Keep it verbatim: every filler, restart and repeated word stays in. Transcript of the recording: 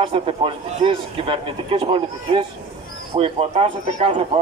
Πολιτικής, κυβερνητικής πολιτικής που υποτάσσεται κάθε φορά.